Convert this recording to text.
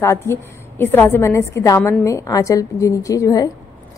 साथ ही इस तरह से मैंने इसकी दामन में आंचल जो नीचे जो है।